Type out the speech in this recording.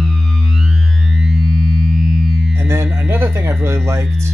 And then another thing I've really liked